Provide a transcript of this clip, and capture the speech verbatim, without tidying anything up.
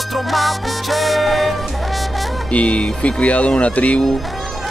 Y fui criado en una tribu.